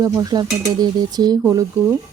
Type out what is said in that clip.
মশলার মধ্যে দিয়ে দিয়েছি হলুদ গুঁড়ো।